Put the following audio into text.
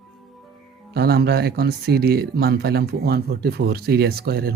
তাহলে আমরা এখন সিডি মান পাইলাম 144, সিডি স্কোয়ারের।